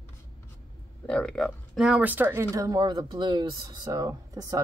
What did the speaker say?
There we go. Now we're starting into more of the blues, so this ought